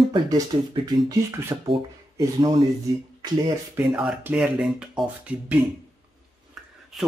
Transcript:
Simple distance between these two support is known as the clear span or clear length of the beam. So